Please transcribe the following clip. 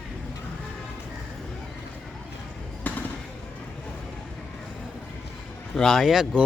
రాయ.